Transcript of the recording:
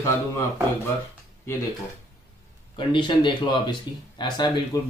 दिखा दूं मैं आपको एक बार, ये देखो कंडीशन देख लो आप इसकी, ऐसा है बिल्कुल।